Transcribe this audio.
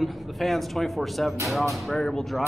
The fans 24/7, they're on variable drive.